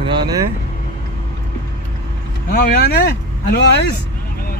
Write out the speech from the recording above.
هنا. ها ويانا؟ الوايس.